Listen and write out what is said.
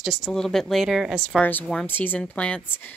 Just a little bit later as far as warm season plants.